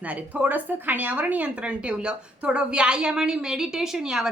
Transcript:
आहे. थोडंसं खाण्यावर नियंत्रण ठेवलं, थोडं व्यायाम आणि मेडिटेशन यावर.